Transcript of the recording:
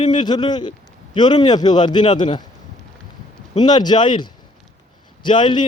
Bin bir türlü yorum yapıyorlar din adına. Bunlar cahil. Cahilliğin